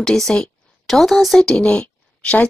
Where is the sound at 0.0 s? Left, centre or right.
Centre.